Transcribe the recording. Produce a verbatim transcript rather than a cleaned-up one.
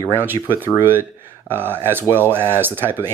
Rounds you put through it, uh, as well as the type of